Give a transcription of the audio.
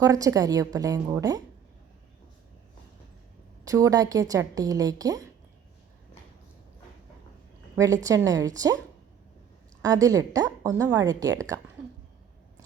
കുറച്ച് കരിവേപ്പിലയും കൂടെ ചൂടാക്കിയ ചട്ടിയിലേക്ക് വെളിച്ചെണ്ണ ഒഴിച്ച് അതിലിട്ട് ഒന്ന് വഴറ്റിയെടുക്കാം.